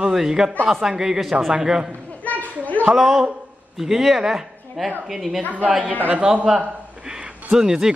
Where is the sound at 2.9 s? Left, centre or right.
Centre.